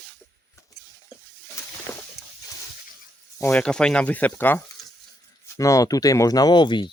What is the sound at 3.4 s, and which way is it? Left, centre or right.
Speech, centre.